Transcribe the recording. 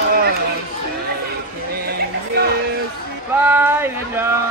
Can you see by the dawn?